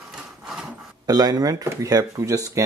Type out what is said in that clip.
Alignment, we have to just scan.